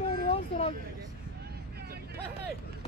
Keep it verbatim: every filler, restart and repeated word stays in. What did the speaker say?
ワンストライク。